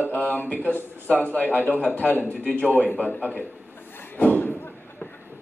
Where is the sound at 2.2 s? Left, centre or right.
Right.